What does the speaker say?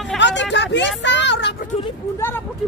Oh, tidak bisa, orang peduli Bunda, orang peduli.